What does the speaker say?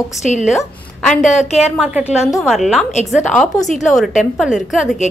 Steel and KR மார்க்கெட்லேருந்தும் வரலாம். Exact ஆப்போசிட்டில் ஒரு டெம்பிள் இருக்குது, அதுக்கு.